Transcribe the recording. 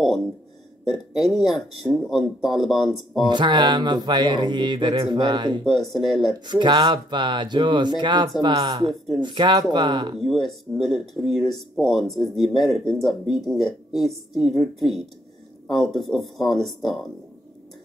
Warned that any action on Taliban's part Ah, ma fai ridere, American fai. Personnel at Scappa, Joe, scappa, swift and scappa. Strong U.S. military response as the Americans are beating a hasty retreat out of Afghanistan.